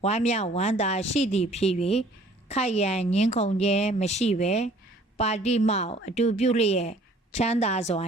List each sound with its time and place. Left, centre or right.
0.0 s a woman's voice: centre